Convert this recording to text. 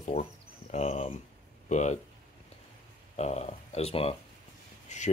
Before, but I just want to share.